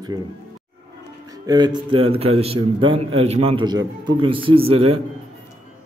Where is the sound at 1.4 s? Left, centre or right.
Centre.